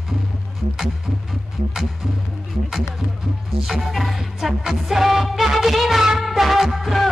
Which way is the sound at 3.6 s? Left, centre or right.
Centre.